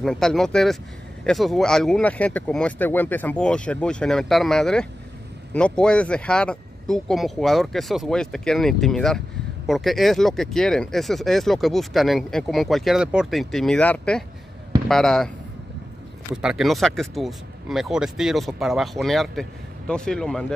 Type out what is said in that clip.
Mental. No debes, esos, alguna gente como este güey empiezan bullshit, bullshit, a inventar madre. No puedes dejar tú como jugador que esos güeyes te quieran intimidar, porque es lo que quieren, eso es lo que buscan, como en cualquier deporte, intimidarte para que no saques tus mejores tiros o para bajonearte. Entonces sí lo mandé.